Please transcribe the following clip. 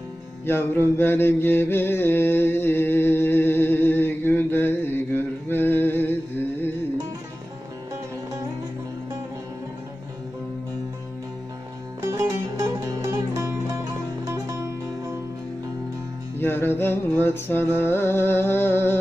Yavrum benim gibi günde görmedim. Yaradan vatana.